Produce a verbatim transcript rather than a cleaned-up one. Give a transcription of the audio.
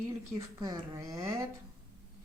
Тільки вперед.